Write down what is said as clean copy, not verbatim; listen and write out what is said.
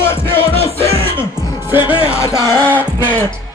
What you wanna sing? For me heart hurt me.